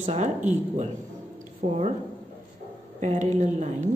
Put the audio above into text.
Are equal for parallel lines.